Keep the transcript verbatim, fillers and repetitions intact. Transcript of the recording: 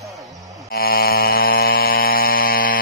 (no speech)